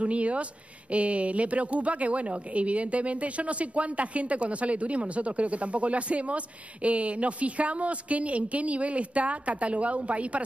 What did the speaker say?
Unidos, le preocupa que, bueno, evidentemente, yo no sé cuánta gente cuando sale de turismo, nosotros creo que tampoco lo hacemos, nos fijamos en qué nivel está catalogado un país para